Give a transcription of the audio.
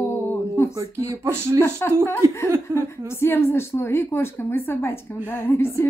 О, какие пошли штуки. Всем зашло, и кошкам, и собачкам, да, и всем.